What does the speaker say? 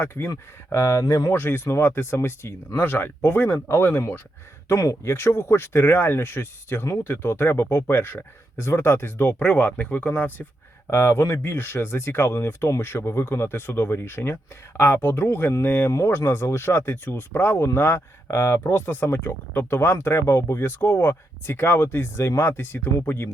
Він не може існувати самостійно. На жаль, повинен, але не може. Тому, якщо ви хочете реально щось стягнути, то треба, по-перше, звертатись до приватних виконавців. Вони більше зацікавлені в тому, щоб виконати судове рішення. А по-друге, не можна залишати цю справу на просто самотьок. Тобто вам треба обов'язково цікавитись, займатися і тому подібне.